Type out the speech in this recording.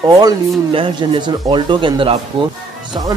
All new next generation Alto के अंदर आपको।